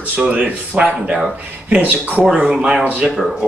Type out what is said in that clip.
So that it flattened out, and it's a quarter of a mile zipper.